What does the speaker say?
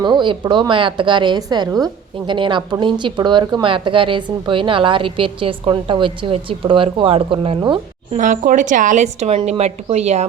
ఎప్పుడో మా అత్తగారు వేశారు. ఇంకా నేను అప్పటి నుంచి ఇప్పటి వరకు మా అత్తగారు వేసిన పొయ్యిని అలా రిపేర్ చేసుకుంటూ వచ్చి వచ్చి ఇప్పటి వరకు వాడుకున్నాను. నాకు కూడా చాలా ఇష్టం అండి మట్టి పొయ్య.